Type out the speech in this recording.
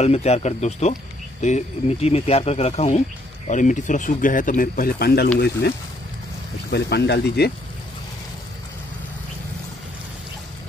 में तैयार कर दोस्तों, तो ये मिट्टी में तैयार करके रखा हूँ और ये मिट्टी थोड़ा सूख गया है, तो मैं पहले पानी डालूंगा इसमें। सबसे पहले पानी डाल दीजिए।